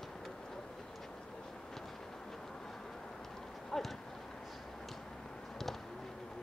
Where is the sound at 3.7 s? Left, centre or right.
Centre.